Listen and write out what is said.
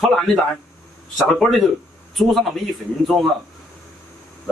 炒烂的蛋下到锅里头，煮上那么1分钟哈。